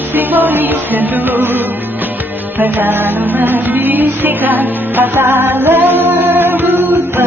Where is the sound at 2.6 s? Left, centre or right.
Right.